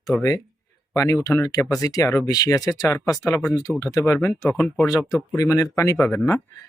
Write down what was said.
তবে পানি উঠানোর ক্যাপাসিটি আরও বেশি আছে, 4-5 তলা পর্যন্ত উঠাতে পারবেন। তখন পর্যাপ্ত পরিমাণের পানি পাবেন না।